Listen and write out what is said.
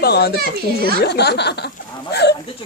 빵 아는데 박동성이야? 아 맞다, 반대쪽.